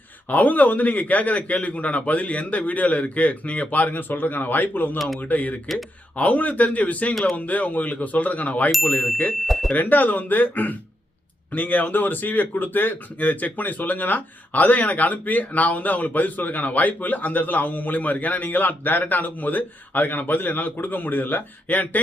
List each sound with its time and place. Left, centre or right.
0.3 s speech: left
9.5 s speech: centre
9.7 s speech: left